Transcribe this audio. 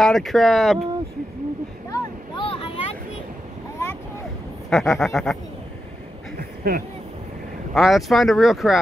Got a crab. No, I actually. All right, let's find a real crab.